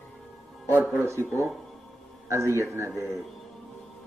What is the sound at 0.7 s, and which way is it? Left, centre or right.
Speech, right.